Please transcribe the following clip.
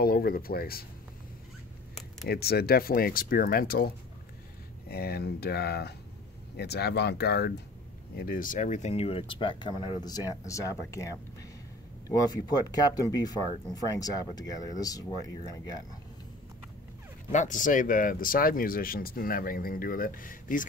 All over the place. It's definitely experimental, and it's avant-garde. It is everything you would expect coming out of the Zappa camp. Well, if you put Captain Beefheart and Frank Zappa together, this is what you're going to get. Not to say the side musicians didn't have anything to do with it. These